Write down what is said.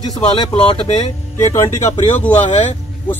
जिस वाले प्लॉट में K20 का प्रयोग हुआ है उस।